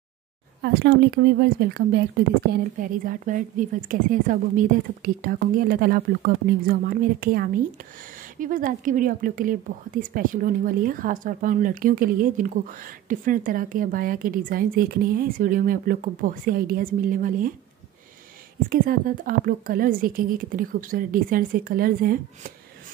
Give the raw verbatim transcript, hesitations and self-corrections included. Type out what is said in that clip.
अस्सलाम वालेकुम viewers, welcome back to this channel Fairy's Art World। Viewers कैसे हैं सब? उम्मीद है सब ठीक ठाक होंगे। अल्लाह ताला आप लोग को अपने अमान में रखे, आमीन। वीवर्स आज की वीडियो आप लोग के लिए बहुत ही स्पेशल होने वाली है, ख़ास तौर पर उन लड़कियों के लिए जिनको डिफरेंट तरह के अबाया के डिज़ाइन देखने हैं। इस वीडियो में आप लोग को बहुत से आइडियाज़ मिलने वाले हैं। इसके साथ साथ आप लोग कलर्स देखेंगे कितने खूबसूरत डिसेंट से कलर्स हैं।